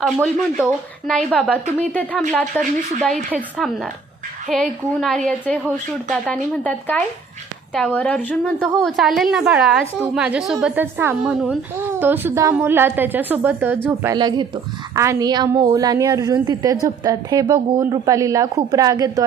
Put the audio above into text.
अमोल म्हणतो, नाही बाबा, तुम्ही इथे थांबलात तर मी सुद्धा इथेच थांबणार. हे ऐकून आर्याचे होश उडतात आणि म्हणतात, काय? त्यावर अर्जुन म्हणतो, हो चालेल ना बाळा, आज तू माझ्यासोबतच थांब. म्हणून तो सुद्धा अमोलला त्याच्यासोबतच झोपायला घेतो आणि अमोल आणि अर्जुन तिथे झोपतात. हे बघून रुपालीला खूप राग येतो.